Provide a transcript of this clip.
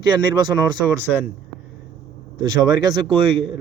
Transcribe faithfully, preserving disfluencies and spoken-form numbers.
নির্বাচন খরচ করছেন। তো সবার কাছে কই।